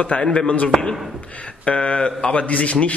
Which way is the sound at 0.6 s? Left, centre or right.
Centre.